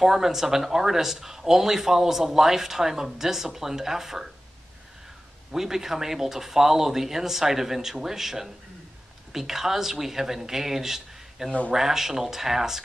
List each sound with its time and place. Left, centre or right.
0.0 s speech: centre
5.5 s speech: centre